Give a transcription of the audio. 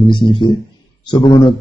Muy signifié soo bëggoon a.